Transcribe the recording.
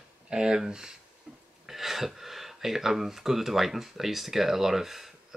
I'm good with the writing. I used to get a lot of